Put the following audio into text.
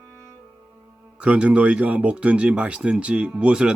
그런즉 너희가 먹든지 마시든지 무엇을